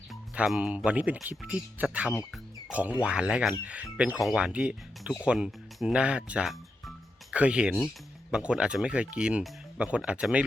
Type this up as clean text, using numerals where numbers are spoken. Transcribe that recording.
ทำวันนี้เป็นคลิปที่จะทำของหวานแล้วกัน เป็นของหวานที่ทุกคนน่าจะ เคยเห็น บางคนอาจจะไม่เคยกิน บางคนอาจจะไม่